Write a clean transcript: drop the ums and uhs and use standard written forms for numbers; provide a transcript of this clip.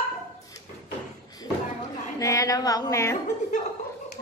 Nè, đậu phộng nè.